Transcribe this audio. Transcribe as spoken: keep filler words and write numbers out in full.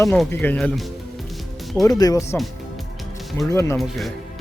നോക്കിക്കഴിഞ്ഞാലും ഒരു ദിവസം മുഴുവൻ നമുക്ക്.